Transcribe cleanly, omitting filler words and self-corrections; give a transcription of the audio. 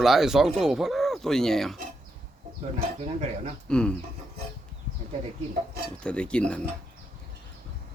หลายสองตัวพอแล้วตัวใหญ่อะ ตัวหนาตัวนั้นก็แล้วเนาะ อืม มันจะได้กิน จะได้กินนั่นนะ